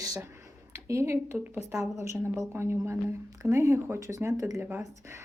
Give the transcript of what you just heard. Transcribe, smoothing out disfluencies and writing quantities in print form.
І тут поставила вже на балконі у мене книги, хочу зняти для вас.